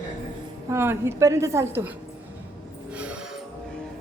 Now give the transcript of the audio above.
हां, इथपर्यंत चालतो.